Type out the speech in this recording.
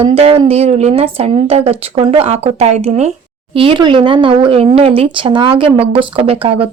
ಒಂದೇ ಒಂದು ಈರುಳ್ಳಿನ ಸಣ್ಣದಾಗಿ ಹಚ್ಕೊಂಡು ಹಾಕೋತಾ ಇದ್ದೀನಿ. ಈರುಳ್ಳಿನ ನಾವು ಎಣ್ಣೆಯಲ್ಲಿ ಚೆನ್ನಾಗಿ ಮಗ್ಗಿಸ್ಕೋಬೇಕಾಗುತ್ತೆ.